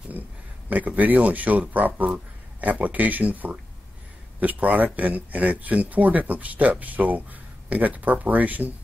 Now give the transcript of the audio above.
Make a video and show the proper application for this product, and it's in four different steps. So we got the preparation.